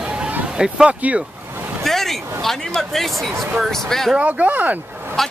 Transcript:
Hey, fuck you. Danny, I need my pasties for Savannah. They're all gone. I